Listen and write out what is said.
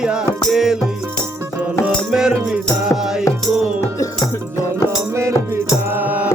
গেলি জনমের বিদায় গো, জনমের বিদায়।